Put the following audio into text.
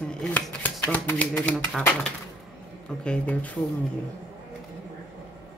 Is stalking you, they're going to pop up. Okay, they're trolling you.